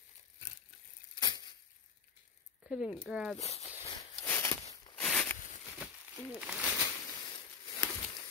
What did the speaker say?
Couldn't grab it.